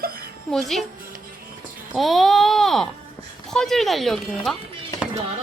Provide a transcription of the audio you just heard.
뭐지? 퍼즐 달력인가?